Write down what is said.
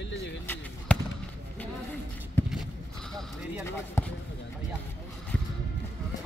खेल लीजिए, खेल लीजिए।